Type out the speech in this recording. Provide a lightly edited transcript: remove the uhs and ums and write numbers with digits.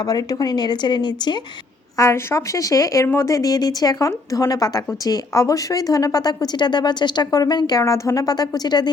আবার একটুখানি নেড়ে চেড়ে নিচ্ছি। আর সবশেষে এর মধ্যে দিয়ে দিচ্ছি এখন ধনেপাতা কুচি। অবশ্যই ধনেপাতা কুচিটা দেওয়ার চেষ্টা করবেন, কেননা ধনেপাতা কুচিটা দিলে